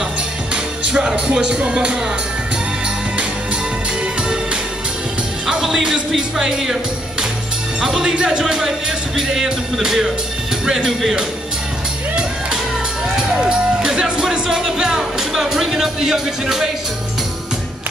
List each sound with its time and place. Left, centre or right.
0.8 s music: right
5.5 s music: centre
6.1 s speech: centre
13.1 s music: centre
14.5 s speech: centre